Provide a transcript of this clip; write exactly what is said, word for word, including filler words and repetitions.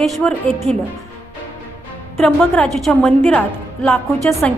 त्र्यंबकेश्वर येथील त्र्यंबकराजाच्या मंदिरात लाखोच्या संख्येने.